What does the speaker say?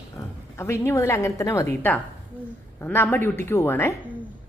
അപ്പൊ ഇനി മുതൽ അങ്ങനെ തന്നെ മതി കേട്ടാ. എന്നാ അമ്മ ഡ്യൂട്ടിക്ക് പോവാണേ.